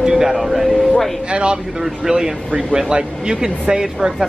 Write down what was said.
Do that already. Right. And obviously the route's really infrequent. Like, you can say it's for accessibility.